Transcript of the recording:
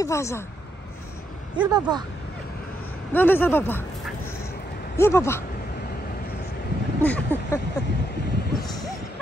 Pasa? ¿Y el papá? ¿Dónde está el papá? ¿Y el papá?